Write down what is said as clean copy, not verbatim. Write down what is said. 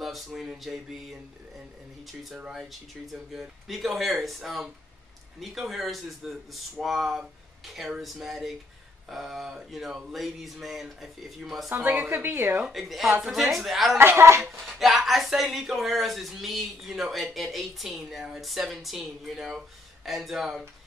Love Selena and JB, and he treats her right. She treats him good. Nico Harris. Nico Harris is the suave, charismatic, you know, ladies' man, if you must. Sounds like it could be you. Possibly. Potentially, I don't know. Yeah, I say Nico Harris is me, you know, at 18 now, at 17, you know, and.